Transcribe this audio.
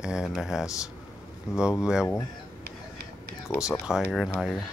And it has low level. It goes up higher and higher.